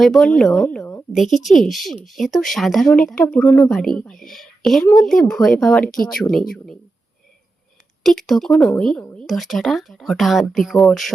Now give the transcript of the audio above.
বলল, দেখেছিস, এত সাধারণ একটা পুরনো বাড়ি, এর মধ্যে ভয় পাওয়ার কিছু নেই। ঠিক তখনই দরজাটা হঠাৎ বিকট।